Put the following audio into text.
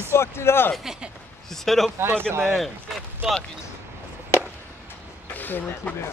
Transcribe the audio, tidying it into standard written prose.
Fucked it up. You said oh fucking there. Fuck.